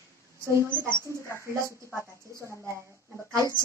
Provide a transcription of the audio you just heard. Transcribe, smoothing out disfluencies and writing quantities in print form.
So இங்கே வந்து தக்ஷின் சித்ரா ஃபுல்லாக சுற்றி பார்த்தாச்சு. ஸோ நம்ம கல்ச்சர்.